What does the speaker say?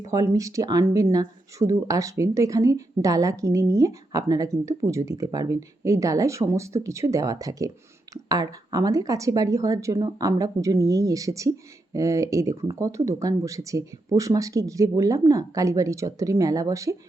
ফল মিষ্টি আনবেন না, শুধু আসবেন, তো এখানে ডালা কিনে নিয়ে আপনারা কিন্তু পুজো দিতে পারবেন। এই ডালায় সমস্ত কিছু দেওয়া থাকে। আর আমাদের কাছে বাড়ি হওয়ার জন্য আমরা পুজো নিয়েই এসেছি। এই দেখুন কত দোকান বসেছে। পৌষ মাসকে ঘিরে বললাম না, কালীবাড়ি চত্বরে মেলা বসে।